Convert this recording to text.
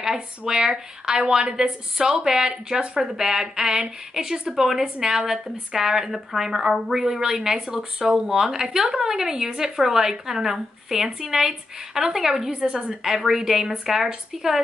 I swear I wanted this so bad just for the bag, and it's just a bonus now that the mascara and the primer are really, really nice. It looks so long. I feel like I'm only going to use it for like, I don't know, fancy nights. I don't think I would use this as an everyday mascara just because